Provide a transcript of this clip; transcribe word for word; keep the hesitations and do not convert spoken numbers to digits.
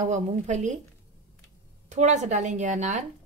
हुआ मूंगफली, थोड़ा सा डालेंगे अनार।